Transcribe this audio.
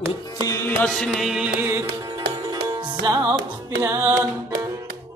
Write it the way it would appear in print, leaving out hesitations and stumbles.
O'tdi yoshlik zavq bilan.